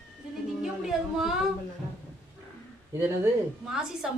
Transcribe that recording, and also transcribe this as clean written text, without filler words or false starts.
இது நீ திங்க முடியாதுமா. இது என்னது? மாசி.